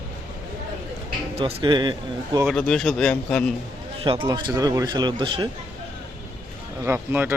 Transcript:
তো আজকে কুয়াকাটা 2-এর সাথে এম খান 7 লঞ্চটি যাবে বরিশালের উদ্দেশ্যে। রাত 9টা।